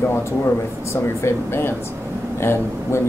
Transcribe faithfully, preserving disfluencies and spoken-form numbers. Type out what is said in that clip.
Go on tour with some of your favorite bands, and when